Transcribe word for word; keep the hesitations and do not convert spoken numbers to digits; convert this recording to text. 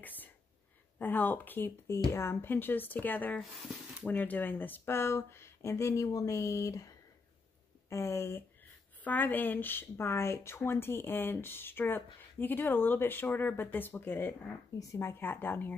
That help keep the um, pinches together when you're doing this bow. And then you will need a five inch by twenty inch strip. You could do it a little bit shorter, but this will get it. You see my cat down here.